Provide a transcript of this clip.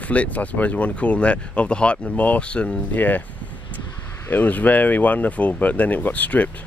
I suppose you want to call them that, of the Hypnum moss, and yeah, it was very wonderful, but then it got stripped.